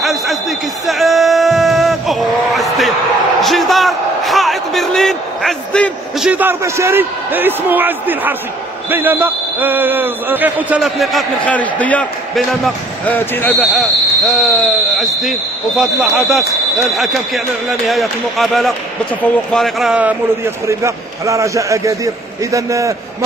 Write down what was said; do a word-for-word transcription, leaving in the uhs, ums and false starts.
حارس عز الدين كيستعد. اوه عز الدين جدار حائط برلين، عز الدين جدار بشري اسمه عز الدين حرشي. بينما دقيقة ثلاث نقاط من خارج الديار، بينما تيلعب عز الدين. وفي هذه اللحظات الحكم كيعلن على نهاية المقابلة بتفوق فريق مولوديه خريبكة على رجاء اكادير. إذا.